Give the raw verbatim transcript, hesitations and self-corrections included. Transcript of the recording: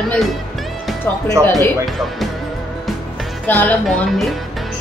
Chocolate అది చాలా బాగుంది.